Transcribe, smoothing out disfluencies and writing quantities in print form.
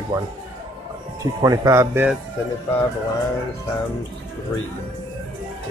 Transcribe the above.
One. 225 bet, 75 lines times 3.